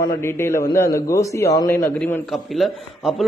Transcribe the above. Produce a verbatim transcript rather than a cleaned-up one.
டீட்டெயிலை வந்து அந்த Kosi online agreement காப்பியில் upload.